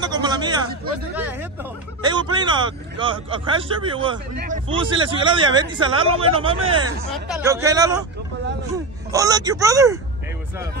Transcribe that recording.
Como la mía. Where's the guy I hit though? Hey, we're playing a crash derby or what? Fool, se le subió la diabetes a Lalo, güey, no mames. You okay, Lalo? Oh, look, your brother. Hey, what's up?